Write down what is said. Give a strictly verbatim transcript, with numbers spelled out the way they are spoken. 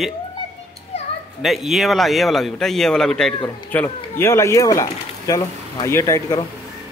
ये नहीं, ये वाला, ये वाला भी बेटा, ये वाला भी टाइट करो। चलो ये वाला, ये वाला, चलो हाँ ये टाइट करो।